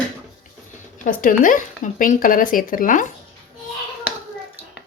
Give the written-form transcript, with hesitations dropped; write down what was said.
First வந்து pink கலரை சேர்த்துடலாம்.